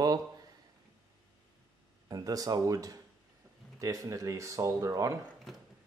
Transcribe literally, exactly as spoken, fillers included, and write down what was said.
Well. And this I would definitely solder on.